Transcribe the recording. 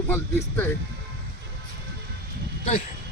तुम्हाला दिसतंय. काय?